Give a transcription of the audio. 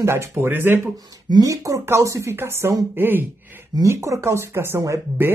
Por exemplo, microcalcificação. Ei, microcalcificação é